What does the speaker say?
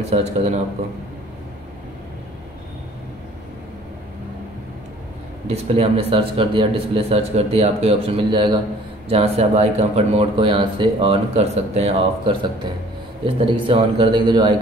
Search कर देना आपको। डिस्प्ले हमने सर्च कर दिया, डिस्प्ले सर्च कर दिया, आपको ये ऑप्शन मिल जाएगा जहाँ से आप eye comfort mode को यहाँ से ऑन कर सकते हैं, ऑफ कर सकते हैं। इस तरीके से ऑन कर देंगे तो जो आई